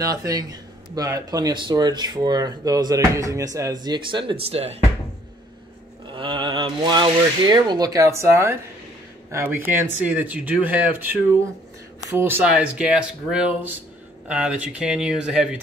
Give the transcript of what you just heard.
Nothing, but plenty of storage for those that are using this as the extended stay. While we're here, we'll look outside. We can see that you do have two full-size gas grills that you can use to have.